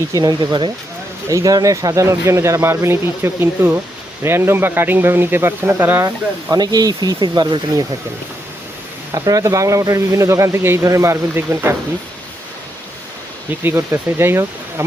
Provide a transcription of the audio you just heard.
Kitchen হইতে পারে। এই ধরনের সাজানোর জন্য যারা মার্বেল নিতে ইচ্ছুক কিন্তু র্যান্ডম বা কাটিংভাবে নিতে পারছে না, তারা অনেকেই ফ্রি সাইজ মার্বেলটা নিয়ে থাকেন। আপনারা হয়তো বাংলা মোটরের বিভিন্ন দোকান থেকে এই ধরনের মার্বেল দেখবেন কাট পিস বিক্রি করতেছে। যাই হোক।